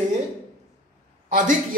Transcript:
अधिक।